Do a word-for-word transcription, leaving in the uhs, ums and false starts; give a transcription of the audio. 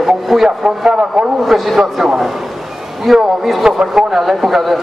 Con cui affrontava qualunque situazione. Io ho visto Falcone all'epoca.